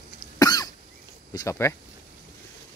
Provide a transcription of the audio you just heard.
Wis kabeh.